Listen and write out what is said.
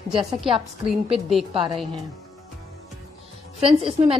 जैसा कि आप स्क्रीन पे देख पा रहे हैं। फ्रेंड्स, इसमें मैंने